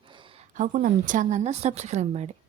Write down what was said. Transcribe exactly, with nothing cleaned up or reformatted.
ಹಾಗೂ ನಮ್ಮ ಚಾನಲ್ನ ಸಬ್ಸ್ಕ್ರೈಬ್ ಮಾಡಿ.